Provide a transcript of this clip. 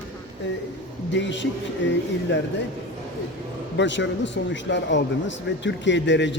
Değişik illerde başarılı sonuçlar aldınız ve Türkiye derece.